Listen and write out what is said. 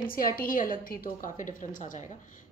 NCERT ही अलग थी तो काफ़ी डिफरेंस आ जाएगा।